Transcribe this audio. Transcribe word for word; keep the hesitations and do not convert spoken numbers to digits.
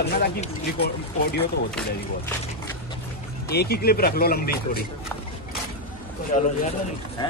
रखना ताकि ऑडियो तो होती रहे रिकॉर्ड। एक ही क्लिप रख लो लंबी थोड़ी। चलो। हैं?